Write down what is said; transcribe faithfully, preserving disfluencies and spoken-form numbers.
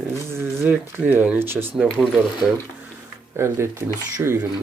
Zevkli yani, içerisinde hurdalıktan elde ettiğiniz şu ürünler.